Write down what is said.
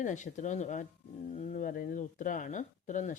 നക്ഷത്രം എന്ന് പറയുന്നത് ഉത്രമാണ്. ഉത്ര.